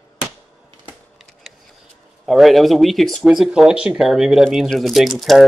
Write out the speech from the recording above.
All right, that was a weak Exquisite Collection card. Maybe that means there's a big card